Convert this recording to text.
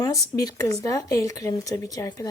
Bir kızda el kremi tabii ki arkadaşlar.